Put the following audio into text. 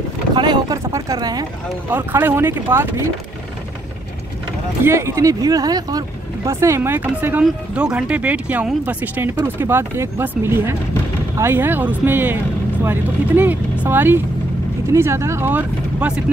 खड़े होकर सफ़र कर रहे हैं और खड़े होने के बाद भी ये इतनी भीड़ है। और बसें, मैं कम से कम 2 घंटे वेट किया हूँ बस स्टैंड पर, उसके बाद एक बस मिली है, आई है और उसमें ये सवारी, तो इतनी सवारी इतनी ज़्यादा और बस इतने।